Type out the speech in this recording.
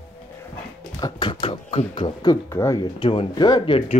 Good girl, good girl, good girl. You're doing good. You're doing.